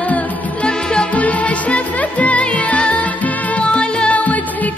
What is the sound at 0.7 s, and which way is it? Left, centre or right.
Music, left.